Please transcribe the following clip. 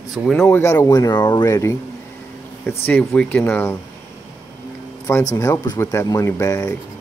So we know we got a winner already. Let's see if we can find some helpers with that money bag.